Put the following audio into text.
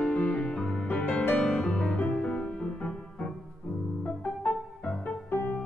(no speech)